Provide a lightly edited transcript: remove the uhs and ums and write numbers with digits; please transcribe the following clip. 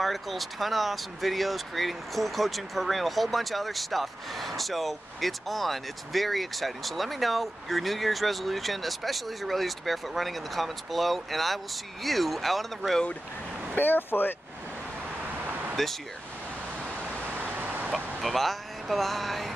Articles, ton of awesome videos, creating a cool coaching program, a whole bunch of other stuff. So it's on. It's very exciting. So let me know your New Year's resolution, especially as it relates to barefoot running, in the comments below, and I will see you out on the road barefoot this year. Bye-bye, bye-bye.